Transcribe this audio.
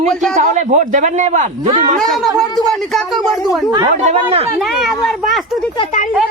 আপনি কি তাহলে ভোট দেবেন না এবার? যদি মাস্টার না, ভোট দেবো নি, কাকে ভোট দেবো নি? ভোট দেবেন না? না, একবার বাস্তু দিতে তাড়িয়ে।